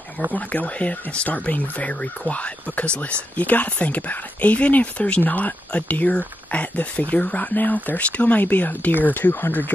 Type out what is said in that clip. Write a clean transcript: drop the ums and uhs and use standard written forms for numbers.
And we're going to go ahead and start being very quiet because listen, you got to think about it. Even if there's not a deer at the feeder right now, there still may be a deer 200